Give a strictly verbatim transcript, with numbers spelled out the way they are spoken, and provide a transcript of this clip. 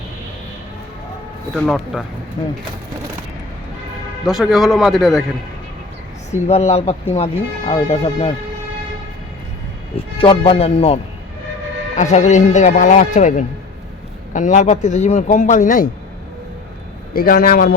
এটা নটটা। হুম। দর্শক, এ হলো মাদিটা দেখেন, সিলভার লাল পাত্তি মাদি, আর এটা হচ্ছে আপনার চট বান্ধার নট. আশা করি এখান থেকে ভালো বাচ্চা পাইবেন, কারণ লাল পাত্তি তো জীবনে কম পালি নাই, এই কারণে আমার।